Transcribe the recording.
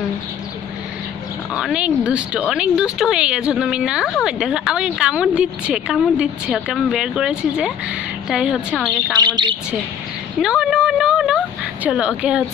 অনেক দুষ্ট, অনেক দুষ্ট হয়ে গেছো তুমি না? ওই দেখো আমাকে কামড় দিচ্ছে, কামড় দিচ্ছে। ওকে আমি বের করেছি যে, তাই হচ্ছে আমাকে কামড় দিচ্ছে। No no no no, চলো ওকে হচ্ছে।